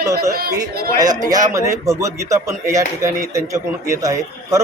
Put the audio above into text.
होतं की यामध्ये भगवद्गीता पण या ठिकाणी त्यांच्याकडून येत आहे. खरं.